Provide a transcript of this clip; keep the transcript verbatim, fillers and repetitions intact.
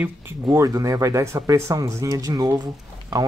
Que gordo, né? Vai dar essa pressãozinha de novo.